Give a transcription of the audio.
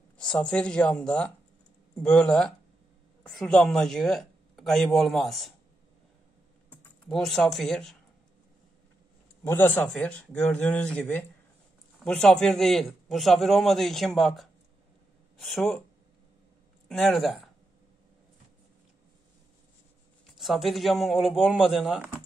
Safir camda böyle su damlacığı kayıp olmaz. Bu safir. Bu da safir. Gördüğünüz gibi. Bu safir değil. Bu safir olmadığı için bak. Su nerede? Safir camın olup olmadığına.